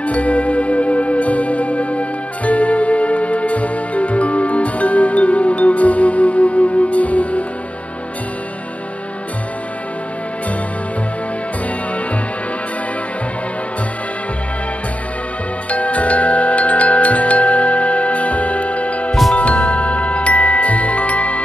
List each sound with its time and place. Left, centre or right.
0.0 s music: left
15.7 s glockenspiel: left
19.3 s music: left